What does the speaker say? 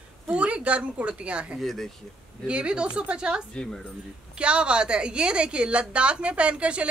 पूरी गर्म कुर्तियां हैं। ये देखिए, ये भी 250। जी मैडम जी, क्या बात है। ये देखिए, लद्दाख में पहनकर चले।